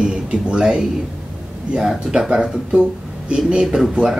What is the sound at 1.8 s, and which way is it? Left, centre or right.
Speech, centre.